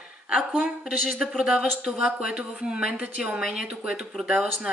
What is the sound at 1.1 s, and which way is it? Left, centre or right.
Speech, centre.